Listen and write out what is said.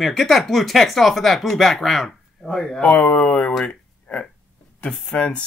Get that blue text off of that blue background. Oh, yeah. Oh, wait, wait, wait. Defense.